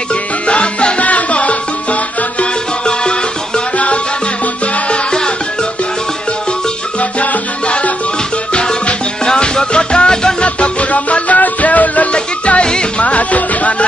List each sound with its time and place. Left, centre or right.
0.1 s music: left
2.8 s music: left
3.7 s music: left
7.0 s music: left
8.5 s music: left
12.1 s music: left
13.0 s music: left